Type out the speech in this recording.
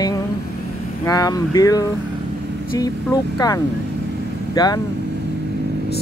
Ngambil ciplukan dan.